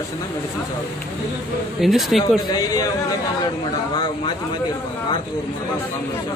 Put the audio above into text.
தான் மெடிசன்ஸ் ஆகும். In this snake டெய்லியும் ஒரே பாம்பில் எடுக்க மாட்டாங்க, மாற்றி மாற்றி எடுப்பாங்க. வாரத்துக்கு ஒரு முறை தான் பாம்பு.